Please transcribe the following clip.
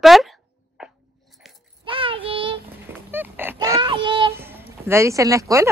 Per? Daddy. Daddy está en la escuela.